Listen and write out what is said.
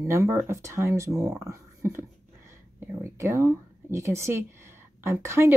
Number of times more. There we go. You can see I'm kind